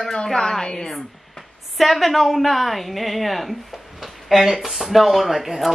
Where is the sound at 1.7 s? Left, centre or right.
Centre.